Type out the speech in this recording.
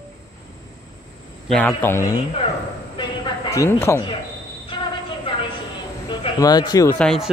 惊动，惊恐。什么7531次。